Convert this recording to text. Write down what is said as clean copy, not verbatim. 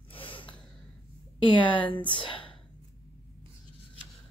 And